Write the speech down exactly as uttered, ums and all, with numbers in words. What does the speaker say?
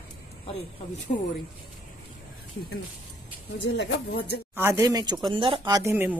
अरे अभी तो हो रही, मुझे लगा बहुत जल्द। आधे में चुकंदर, आधे में।